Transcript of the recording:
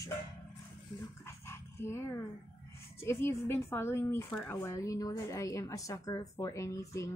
Look at that hair. So if you've been following me for a while, you know that I am a sucker for anything.